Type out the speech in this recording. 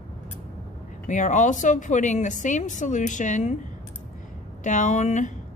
We are also putting the same solution down